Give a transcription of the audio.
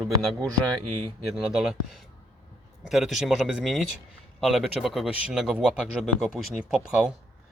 Śruby na górze i jedno na dole. Teoretycznie można by zmienić, ale by trzeba kogoś silnego w łapach, żeby go później popchał.